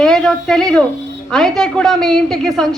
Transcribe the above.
లేదో తెలీదు. అయితే కూడా మీ ఇంటికి.